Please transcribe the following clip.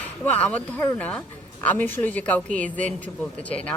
এবং আমার ধারণা, আমি আসলে যে কাউকে এজেন্ট বলতে চাই না।